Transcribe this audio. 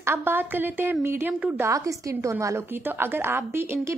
अब बात कर लेते हैं medium to dark skin tone वालों की। तो अगर आप भी इनके